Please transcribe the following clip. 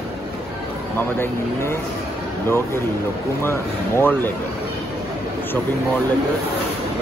මම දැන් ඉන්නේ ලෝකෙ ලොකුම මෝල් එක, ෂොපින් මෝල් එක.